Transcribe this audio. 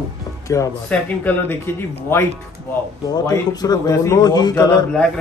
क्या बात। Second colour देखिए जी, व्हाइट, वाओ, बहुत ही खूबसूरत, दोनों ही कलर। ब्लैक।